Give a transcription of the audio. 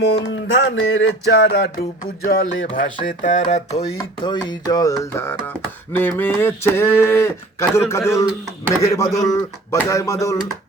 মন ধানের চারা ডুবু জলে ভাসে তারা, থই থই জল ধারা নেমেছে। কাজল কাজল মেঘের বাদল বাজায় মাদল।